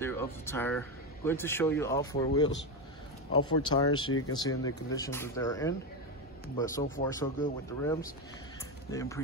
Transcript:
Of the tire. I'm going to show you all four wheels, all four tires, so you can see in the condition that they're in. But so far so good with the rims. They're in pretty